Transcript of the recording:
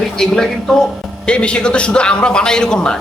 এগুলা কিন্তু এই মেশিন কিন্তু শুধু আমরা বানাই এরকম না।